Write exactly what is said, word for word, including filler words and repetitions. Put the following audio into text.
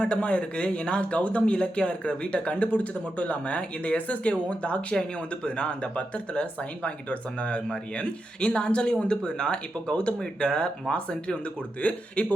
ஆட்டமா இருக்கு. ஏன்னா கௌதம் இலக்கியா இருக்கிற வீட்டை கண்டுபிடிச்சது மட்டும் இல்லாம இந்த எஸ்எஸ்கேவும் தாக்ஷாயணியும் வந்து பார்த்தீங்கன்னா அந்த பத்திரத்துல சைன் வாங்கிட்டு வர சொன்ன மாதிரியே இந்த அஞ்சலியும் வந்து பார்த்தீங்கன்னா இப்போ கௌதம் கிட்ட மாஸ் என்ட்ரி வந்து கொடுத்து இப்போ.